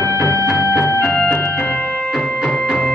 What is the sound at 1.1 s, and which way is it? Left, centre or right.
Music, left.